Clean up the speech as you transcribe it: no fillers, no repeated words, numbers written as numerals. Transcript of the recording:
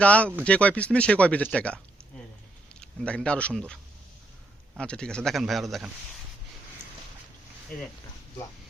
যা যে কয় পিস নেবেন সে কয় পিসের টাকা। দেখেন, এটা আরও সুন্দর। আচ্ছা ঠিক আছে, দেখেন ভাই, আরও দেখেন। এই যে একটা ব্ল্যাক।